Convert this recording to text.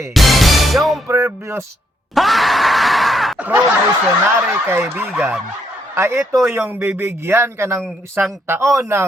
Yung previous probationary, kaibigan, ay ito yung bibigyan ka ng isang taon ng